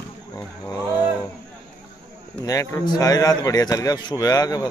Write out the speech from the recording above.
ओहो, नेटवर्क सारी रात बढ़िया चल गया, अब सुबह आके।